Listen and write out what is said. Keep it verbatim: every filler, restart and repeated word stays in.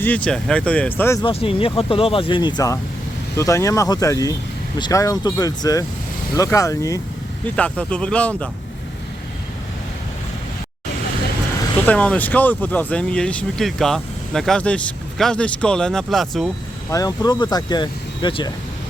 Widzicie, jak to jest. To jest właśnie niehotelowa dzielnica. Tutaj nie ma hoteli. Mieszkają tubylcy, lokalni i tak to tu wygląda. Tutaj mamy szkoły po drodze, mijaliśmy kilka. Na każdej, w każdej szkole na placu mają próby takie, wiecie,